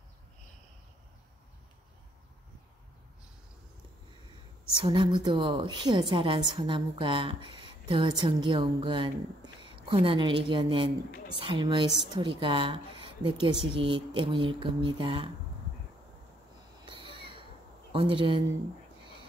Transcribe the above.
소나무도 휘어 자란 소나무가 더 정겨운 건 고난을 이겨낸 삶의 스토리가 느껴지기 때문일 겁니다. 오늘은